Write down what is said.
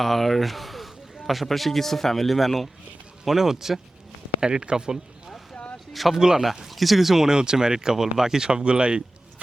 আর পাশাপাশি কিছু ফ্যামিলি ম্যানও মনে হচ্ছে ম্যারিড কাপল, সবগুলা না, কিছু কিছু মনে হচ্ছে ম্যারিড কাপল, বাকি সবগুলাই।